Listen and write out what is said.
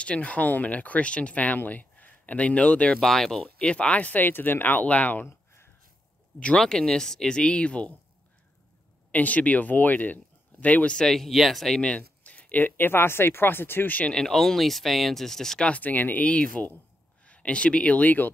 Christian home and a Christian family, and they know their Bible, if I say to them out loud, drunkenness is evil and should be avoided, they would say, yes, amen. If I say prostitution and OnlyFans is disgusting and evil and should be illegal,